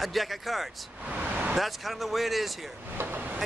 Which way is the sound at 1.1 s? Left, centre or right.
Right.